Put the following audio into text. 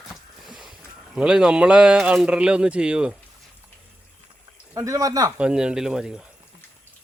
നിങ്ങൾ നമ്മളെ അണ്ടറിൽ ഒന്ന് ചെയ്യുമോ? രണ്ടില് മാറ്റണ? രണ്ടിലും മാറ്റിക്കോ.